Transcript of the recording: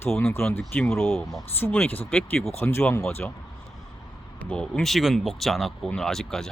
오는 그런 느낌으로 막 수분이 계속 뺏기고 건조한 거죠. 뭐 음식은 먹지 않았고 오늘 아직까지.